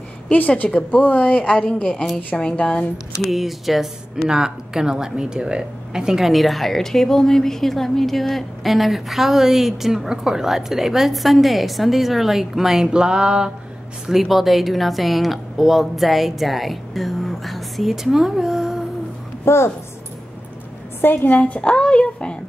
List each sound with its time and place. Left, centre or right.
0.3 s a woman's voice: left
3.3 s speech: centre
12.9 s a sound: centre
14.1 s speech: centre
19.4 s speech: left
21.0 s a woman's voice: left
21.3 s speech: left